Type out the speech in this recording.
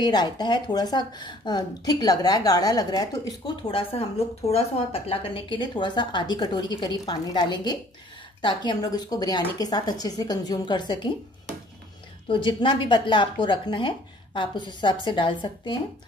ये रायता है थोड़ा सा थिक लग रहा है, गाढ़ा लग रहा है, तो इसको थोड़ा सा हम लोग थोड़ा सा और पतला करने के लिए थोड़ा सा आधी कटोरी के करीब पानी डालेंगे, ताकि हम लोग इसको बिरयानी के साथ अच्छे से कंज्यूम कर सकें। तो जितना भी पतला आपको रखना है आप उस हिसाब से डाल सकते हैं।